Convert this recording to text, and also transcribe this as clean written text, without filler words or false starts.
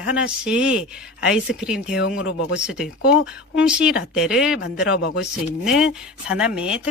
하나씩 아이스크림 대용으로 먹을 수도 있고 홍시 라떼를 만들어 먹을 수 있는 사남매.